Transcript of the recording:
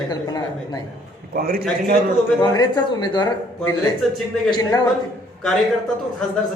कल्पना नाही. काँग्रेसच्या Actually तो उमेदवार काँग्रेसचाच उमेदवार दिलेला आहे. काँग्रेसचं चिन्ह घेतलंय, पण चिन्हावरती कार्यकर्ता तो खासदार.